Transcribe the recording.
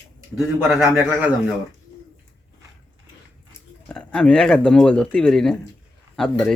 দুদিন পর আসে আমি একলা একলা যাবো না আবার। আমি এক হাত মোবাইল ধরতেই পারি না, হাত ধরে।